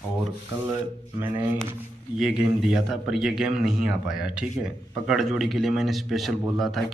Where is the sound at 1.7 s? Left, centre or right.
Centre.